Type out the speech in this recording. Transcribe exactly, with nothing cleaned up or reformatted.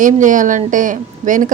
ఏం చేయాలంటే వెనుక.